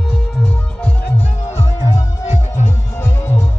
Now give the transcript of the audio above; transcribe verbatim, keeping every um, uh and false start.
(no speech)